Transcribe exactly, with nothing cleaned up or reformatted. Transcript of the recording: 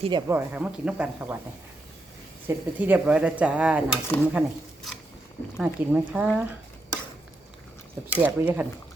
ที่เรียบร้อยค่ะมากินน้ำกันค่ะวัดนี้ เสร็จไปที่เรียบร้อยแล้วจ้าน่ากินไหมคะนี่ น่ากินไหมคะ แซ่บๆเลยค่ะนี่